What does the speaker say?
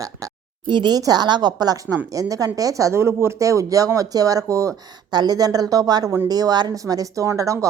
ఇది చాలా గొప్ప లక్షణం. ఎందుకంటే చదువులు పూర్తయి ఉద్యోగం వచ్చే వరకు తల్లిదండ్రులతో పాటు ఉండి వారిని స్మరిస్తూ ఉండడం.